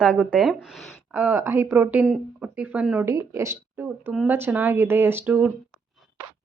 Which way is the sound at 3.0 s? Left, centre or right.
Right.